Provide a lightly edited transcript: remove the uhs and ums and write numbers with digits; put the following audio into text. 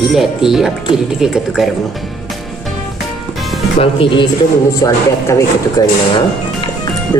ඇති අපි කිරි ටික එකතු කරමු. මං කිරි එකට ලුණු ස්වල්පයක් තව එකතු කරනවා.